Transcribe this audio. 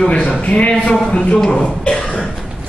쪽에서 계속 한쪽으로.